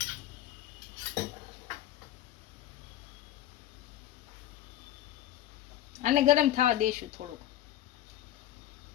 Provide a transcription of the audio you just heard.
આને ગરમ થવા દેશું થોડુંક.